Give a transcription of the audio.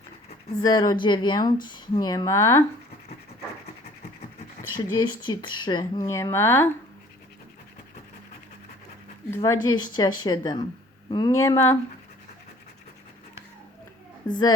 09 nie ma. 33 nie ma. 27 nie ma.